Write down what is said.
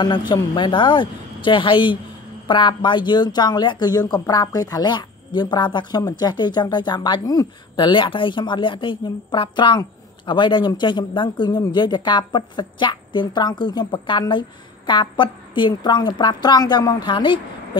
នឹងខ្ញុំមិនមែនដែរចេះឲ្យប្រាប់។ បើយើងចង់លាក់ គឺយើងកុំប្រាប់គេថាលាក់ យើងប្រាប់ថាខ្ញុំមិនចេះទេ ចឹងទៅចាំបាច់តែលាក់ទៅអី។ ខ្ញុំអត់លាក់ទេ ខ្ញុំប្រាប់ត្រង់អ្វីដែលខ្ញុំចេះខ្ញុំដឹង គឺខ្ញុំនិយាយតែការពិតសច្ចៈទៀងត្រង់ គឺខ្ញុំប្រកាន់នៅការពិតទៀងត្រង់ ខ្ញុំប្រាប់ត្រង់ចឹងហ្មងថានេះ។